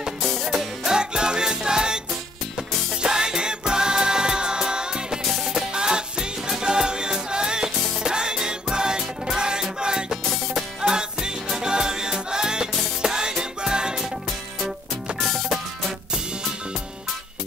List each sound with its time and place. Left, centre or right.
0.2 s music: centre
0.8 s music: centre
5.2 s music: centre
5.7 s music: centre
15.1 s music: centre